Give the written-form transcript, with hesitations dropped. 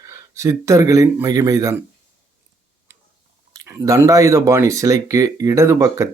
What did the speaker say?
சித்தர்களின் மகிமைதான். தண்டாயுதபாணி சிலைக்கு இடது பக்கத்தில்.